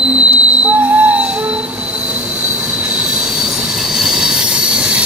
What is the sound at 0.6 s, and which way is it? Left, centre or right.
Train wheels squealing, right.